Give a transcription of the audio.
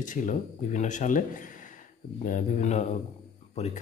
ছিল বিভিন্ন সালে বিভিন্ন পরীক্ষা।